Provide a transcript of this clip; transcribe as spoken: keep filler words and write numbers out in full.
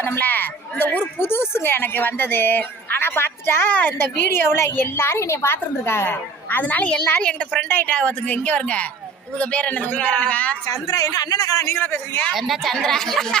நம்மள இந்த ஊர் புதுசுங்க எனக்கு வந்தது. ஆனா பார்த்துட்டா இந்த வீடியோவில் எல்லாரும் என்னைய பார்த்துருந்துருக்காங்க. அதனால எல்லாரும் என்கிட்ட ஃப்ரெண்ட் ஆயிட்டாங்க. பார்த்துங்க, இங்க வருங்க. இவங்க பேர் என்னது? உங்க பேர் என்னக்கா? சந்திரா. எங்க அண்ணனை காணோம், நீங்களா பேசுறீங்க? என்ன சந்திரா?